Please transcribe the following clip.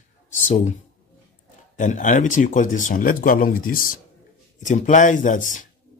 So then and everything equals this one. Let's go along with this. It implies that